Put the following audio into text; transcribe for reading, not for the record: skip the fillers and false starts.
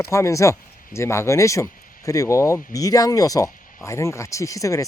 포함하면서 이제 마그네슘 그리고 미량요소 이런 거 같이 희석을